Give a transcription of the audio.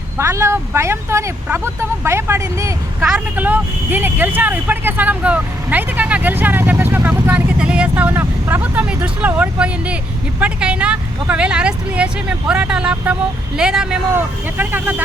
వాళ్ళ భయంతో ప్రభుత్వము భయపడింది. కార్మికులు దీన్ని గెలిచారు, ఇప్పటికే సగం నైతికంగా గెలిచారని చెప్పేసి మేము ప్రభుత్వానికి తెలియజేస్తా ఉన్నాం. ప్రభుత్వం ఈ దృష్టిలో ఓడిపోయింది. ఇప్పటికైనా ఒకవేళ అరెస్టులు చేసి మేము పోరాటాలు ఆపుతాము, లేదా మేము ఎక్కడికక్కడ.